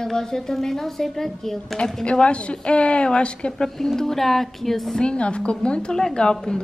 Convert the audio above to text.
Negócio eu também não sei pra quê. Eu acho que é pra pendurar aqui assim, ó. Ficou muito legal pendurar.